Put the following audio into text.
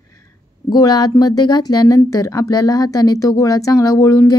गोळा आतमध्ये घातल्यानंतर आपल्याला हाताने तो गोळा चांगला वळून घ्यायचा.